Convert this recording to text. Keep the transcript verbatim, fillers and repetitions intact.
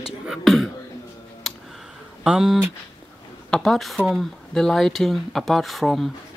Um, apart from the lighting, apart from